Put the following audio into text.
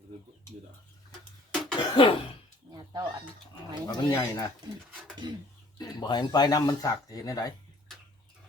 อยู่ดอก เนี่ยโตอันหอย ว่ามันใหญ่นะ บ่ให้มันไปน้ำมันสักเห็นได้ได